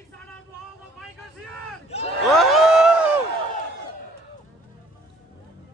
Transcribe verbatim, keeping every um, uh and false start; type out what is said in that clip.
Shout out to all the bikers here.